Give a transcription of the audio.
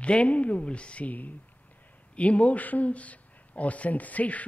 Then you will see emotions or sensations.